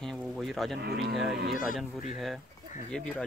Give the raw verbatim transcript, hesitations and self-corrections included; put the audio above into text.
वो वही राजनपुरी है, ये राजनपुरी है, ये भी।